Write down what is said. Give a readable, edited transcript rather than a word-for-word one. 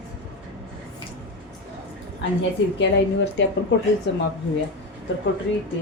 आणि ह्या तिरक्या लाईनीवरती आपण कटोरीचं माप घेऊया. तर कटोरी इथे.